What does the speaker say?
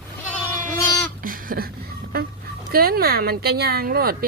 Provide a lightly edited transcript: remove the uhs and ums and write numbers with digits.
เกิดมามันก็ย่างโลด